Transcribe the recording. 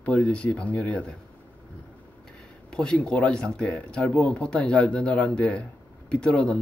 버리듯이 방류를 해야 돼. 포신 꼬라지 상태. 잘 보면 포탄이 잘 늘어나는데 비틀어.